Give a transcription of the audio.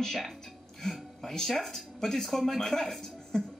Mineshaft. Mineshaft? But it's called Minecraft.